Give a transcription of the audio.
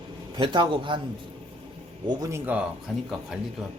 배 타고 한 5분인가 가니까 관리도.